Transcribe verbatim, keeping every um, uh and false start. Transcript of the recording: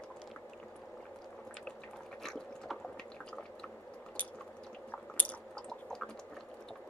(no speech)